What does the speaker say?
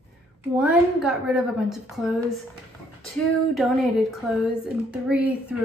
One, got rid of a bunch of clothes. Two, donated clothes, and three, threw